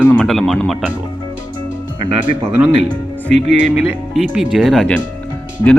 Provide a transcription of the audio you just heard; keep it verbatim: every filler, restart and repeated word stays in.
മണ്ഡലമാണ് മട്ടന്നൂർ. രണ്ടായിരത്തി പതിനൊന്നിൽ C P I എമ്മിലെ ഇ പി ജയരാജൻ.